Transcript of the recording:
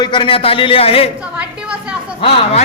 करण्यात आलेली आहे. वाढदिवस आहे असं. हा.